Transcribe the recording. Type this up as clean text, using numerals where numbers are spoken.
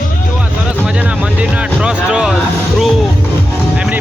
મિત્રો, આ સરસ મજાના મંદિરના ટ્રસ્ટ થ્રુ એમની.